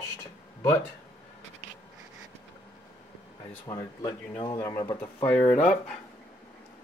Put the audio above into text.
But I just want to let you know that I'm about to fire it up.